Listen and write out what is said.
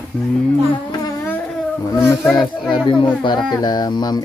Ano masasabi mo para kila Ma'am?